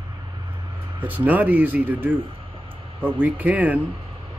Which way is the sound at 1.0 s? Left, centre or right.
Right.